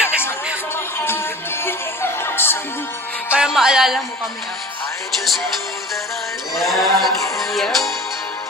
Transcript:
Para maalala mo kami ah. Yeah.